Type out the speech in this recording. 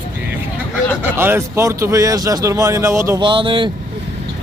Ale z portu wyjeżdżasz normalnie naładowany.